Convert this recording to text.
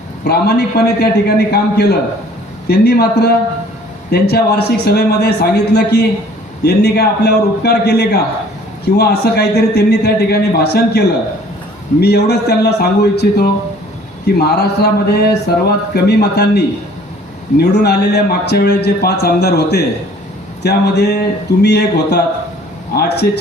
प्रामाणिकपणे त्या ठिकाणी काम केलं. त्यांनी मात्र त्यांच्या वार्षिक सभेमध्ये सांगितलं की यांनी काय आपल्यावर उपकार केले का किंवा असं काहीतरी त्यांनी त्या ठिकाणी भाषण केलं. मी एवढंच त्यांना सांगू इच्छितो की महाराष्ट्रामध्ये सर्वात कमी मतांनी निवडून आलेल्या मागच्या वेळेस जे 5 आमदार होते त्यामध्ये तुम्ही एक होतात. 800.